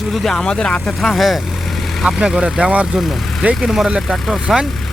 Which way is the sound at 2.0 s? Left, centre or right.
Centre.